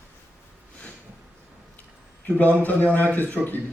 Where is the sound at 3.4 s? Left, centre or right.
Centre.